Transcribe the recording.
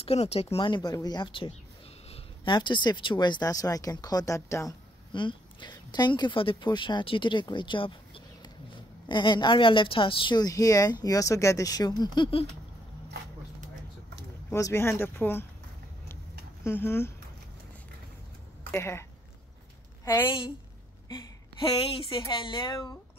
Gonna take money, but we have to. I have to save towards that so I can cut that down. Thank you for the push out. You did a great job. And Aria left her shoe here. You also get the shoe. It was behind the pool. Yeah. Hey. Hey, say hello.